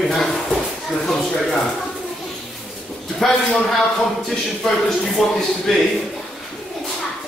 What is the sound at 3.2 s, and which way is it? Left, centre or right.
Speech, centre.